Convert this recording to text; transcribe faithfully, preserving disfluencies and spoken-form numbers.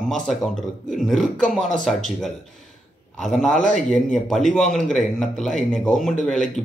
அம்மாசா கவுண்டருக்கு நெருக்கமான சாட்சிகள். அதனால் என்னைய பழி வாங்கணுங்கிற எண்ணத்தில் என்னை கவர்மெண்ட் வேலைக்கு.